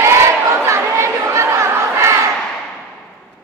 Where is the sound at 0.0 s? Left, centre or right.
Right.